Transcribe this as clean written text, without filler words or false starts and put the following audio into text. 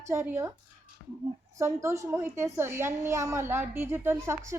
आचार्य Santosh Mohite sir यांनी आम्हाला digital साक्षर.